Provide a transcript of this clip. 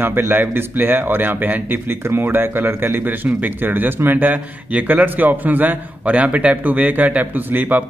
यहाँ पे live display है और यहाँ पे anti flicker mode है, colour calibration, picture adjustment है, ये कलर्स के ऑप्शंस हैं। और यहाँ पे tap to wake है, tap to sleep आप।